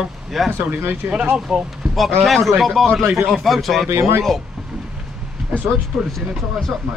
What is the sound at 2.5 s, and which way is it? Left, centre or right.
A man's voice, centre.